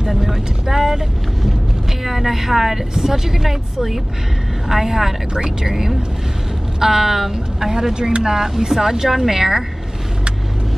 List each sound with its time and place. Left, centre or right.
0.1 s speech: centre
5.3 s speech: right
7.9 s speech: right
8.2 s speech: centre